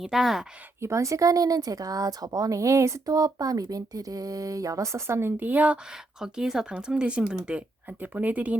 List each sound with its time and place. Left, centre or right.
0.0 s speech: centre
0.8 s speech: right
5.4 s speech: right
6.1 s speech: centre